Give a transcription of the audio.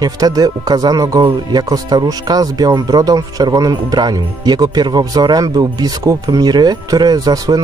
Wtedy ukazano go jako staruszka z białą brodą w czerwonym ubraniu. Jego pierwowzorem był biskup Miry, który zasłynął.